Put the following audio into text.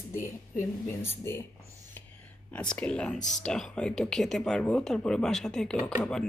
দিয়ে, green beans দিয়ে। আজকে লাঞ্চটা হয়তো খেতে পারবো, তারপরে বাসা থেকেও খাবার।